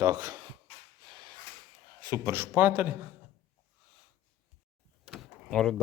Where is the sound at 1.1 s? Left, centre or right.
Right.